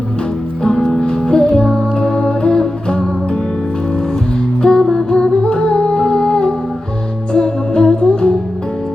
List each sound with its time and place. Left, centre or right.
0.9 s music: centre
4.6 s music: centre